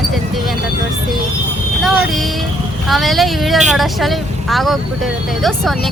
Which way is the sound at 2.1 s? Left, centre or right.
Centre.